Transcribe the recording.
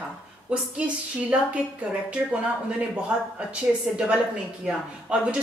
उसकी शीला के करेक्टर को ना उन्होंने बहुत अच्छे से डेवलप नहीं किया और वो जो।